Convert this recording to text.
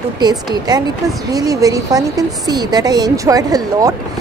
To taste it, and it was really very fun. You can see that I enjoyed a lot.